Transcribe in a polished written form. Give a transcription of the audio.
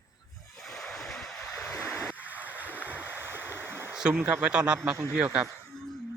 ซุ้มครับไว้ต้อนรับนักท่องเที่ยวครับ